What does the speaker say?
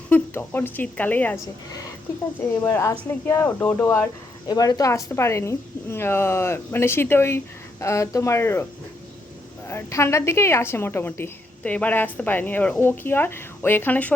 তখন শীতকালেই আসে, ঠিক আছে। এবার আসলে কি হয়, ডোডো আর এবারে তো আসতে পারেনি, মানে শীতে ওই তোমার ঠান্ডার দিকেই আসে মোটামুটি, তো এবারে আসতে পারেনি। এবার ও কী হয়, ও এখানে।